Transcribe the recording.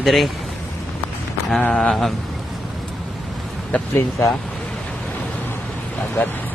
Dire. Daplin sa dagat.